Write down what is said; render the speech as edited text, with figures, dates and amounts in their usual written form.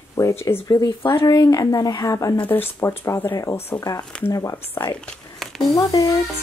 which is really flattering. And then I have another sports bra that I also got from their website. Love it!